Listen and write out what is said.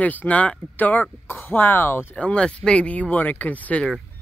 There's not dark clouds, unless maybe you want to consider.